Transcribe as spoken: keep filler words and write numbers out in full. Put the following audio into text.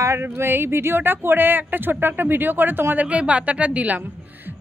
আর এই ভিডিওটা করে, একটা ছোট্ট একটা ভিডিও করে তোমাদেরকে এই বার্তাটা দিলাম।